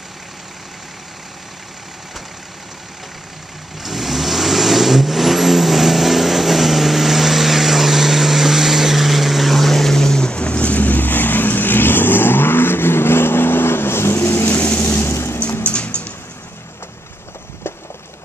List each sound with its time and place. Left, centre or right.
3.8 s vehicle: centre; by 14.5 s left
14.5 s vehicle: left
14.8 s vehicle: left
15.6 s bird: left